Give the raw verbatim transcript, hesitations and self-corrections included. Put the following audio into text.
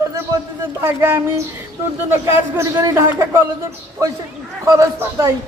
কলেজে পড়তেছে ঢাকা, আমি তোর জন্য কাজ করি করি ঢাকা কলেজে পয়সা খরচ পাঠাই।